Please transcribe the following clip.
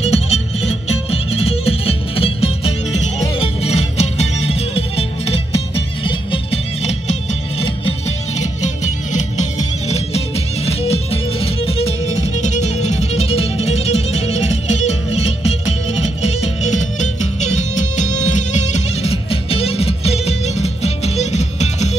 (no speech)